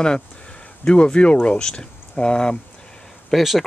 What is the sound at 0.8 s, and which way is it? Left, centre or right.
Speech, left.